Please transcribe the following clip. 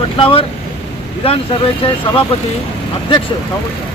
पटलावर विधानसभेचे सभापती, अध्यक्ष.